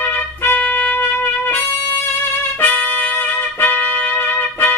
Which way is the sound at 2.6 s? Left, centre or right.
Left.